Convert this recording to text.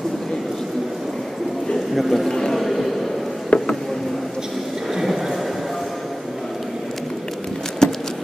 Готов.